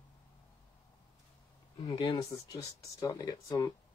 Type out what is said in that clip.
Again, this is just starting to get some